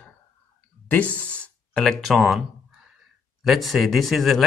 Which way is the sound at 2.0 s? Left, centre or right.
Centre.